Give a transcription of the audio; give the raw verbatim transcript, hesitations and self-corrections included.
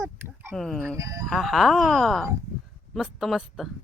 हम्म. हा हा, मस्त मस्त.